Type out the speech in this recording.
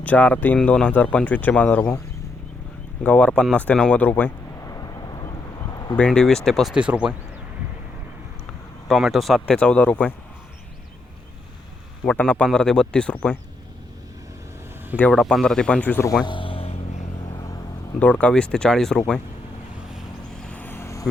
4/3/2025चे बाजारभाव. गवार 50 ते 90 रुपये, भेंडी 20 ते 35 रुपये, टोमॅटो 7 ते 14 रुपये, वाटाणा 15 ते 32 रुपये, घेवडा 15 ते 25 रुपये, दोडका 20 ते 40 रुपये.